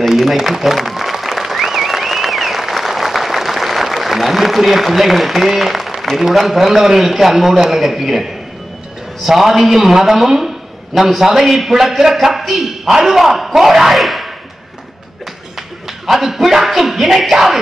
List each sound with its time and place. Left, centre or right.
0.2 s applause: centre
6.1 s a man's voice: centre
16.1 s speech: centre